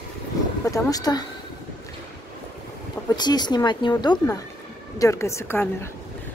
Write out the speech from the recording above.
Потому что по пути снимать неудобно, дергается камера.